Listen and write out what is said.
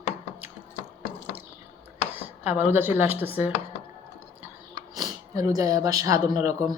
আবার রোজা চলে আসতেছে, রোজায় আবার স্বাদ অন্যরকম।